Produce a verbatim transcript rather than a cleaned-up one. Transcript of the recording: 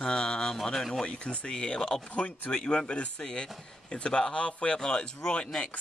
Um, I don't know what you can see here, but I'll point to it. You won't be able to see it. It's about halfway up the light. It's right next.